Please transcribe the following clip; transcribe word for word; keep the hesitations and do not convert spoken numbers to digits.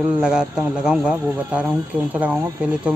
लगाता हूँ लगाऊंगा वो बता रहा हूँ कौन सा लगाऊंगा। पहले तो।